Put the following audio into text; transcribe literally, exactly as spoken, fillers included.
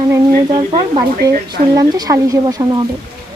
থানায় নিয়ে যাওয়ার পর বাড়িতে শুনলাম যে সালিশে বসানো হবে।